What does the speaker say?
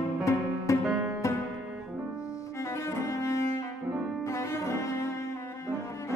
(no speech)